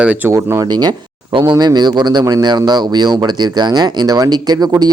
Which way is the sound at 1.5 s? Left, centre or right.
Right.